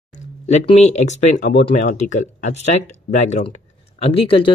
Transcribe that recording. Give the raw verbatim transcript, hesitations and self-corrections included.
Let me explain about my article. Abstract background. Agriculture.